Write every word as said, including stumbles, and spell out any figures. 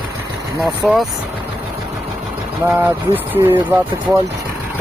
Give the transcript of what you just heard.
Насос на двісті двадцять вольт.